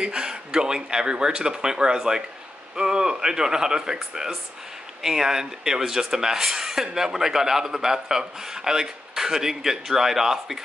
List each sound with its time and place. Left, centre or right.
0.0 s speech: centre